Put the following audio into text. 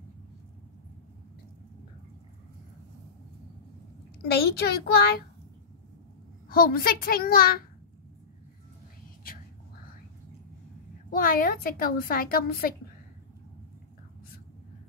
你最乖，紅色青蛙。你最乖，哇！有一隻夠晒金色。